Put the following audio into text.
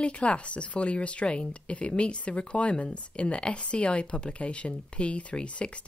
Classed as fully restrained if it meets the requirements in the SCI publication P360.